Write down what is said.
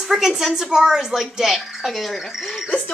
Freaking sensor bar is like dead. Okay, there we go. This